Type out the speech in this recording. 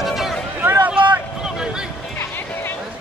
Straight up, Mike.